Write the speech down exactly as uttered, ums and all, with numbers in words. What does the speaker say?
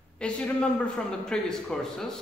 As you remember from the previous courses,